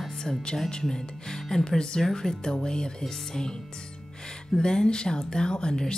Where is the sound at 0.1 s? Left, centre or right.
Left.